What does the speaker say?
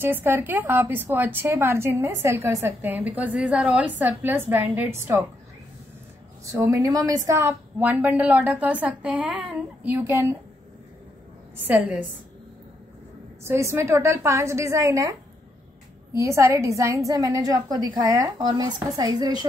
Purchase करके आप इसको अच्छे मार्जिन में सेल कर सकते हैं, because these are all surplus branded stock. So minimum इसका आप 1 बंडल ऑर्डर कर सकते हैं and you can sell this. So इसमें टोटल 5 डिजाइन है। ये सारे डिजाइन है मैंने जो आपको दिखाया है, और मैं इसका साइज रेशो।